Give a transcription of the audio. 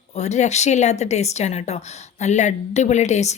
ഒരു രക്ഷയില്ലാത്ത ടേസ്റ്റാണ് കേട്ടോ. നല്ല അടിപൊളി ടേസ്റ്റ്.